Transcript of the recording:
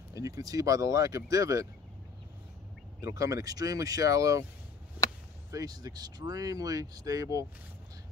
And you can see by the lack of divot, it'll come in extremely shallow. Face is extremely stable.